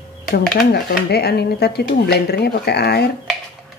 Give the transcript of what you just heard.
Mudah-mudahan nggak kelembean. Ini tadi tuh blendernya pakai air.